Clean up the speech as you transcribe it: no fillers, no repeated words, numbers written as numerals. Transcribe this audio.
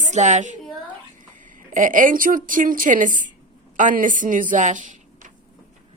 Pisler. En çok kim çenesi annesini üzer?